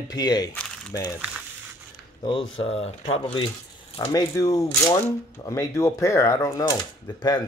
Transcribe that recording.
NPA bands. Those probably, I may do one, I may do a pair, I don't know. Depends.